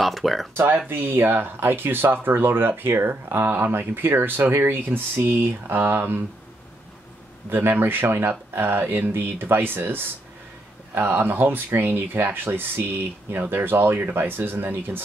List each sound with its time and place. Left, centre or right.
0.0 s speech: centre
0.8 s speech: right
7.4 s speech: right